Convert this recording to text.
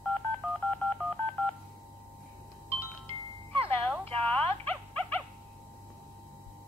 Hello, dog.